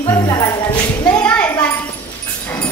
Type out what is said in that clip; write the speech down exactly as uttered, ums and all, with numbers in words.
हम्म।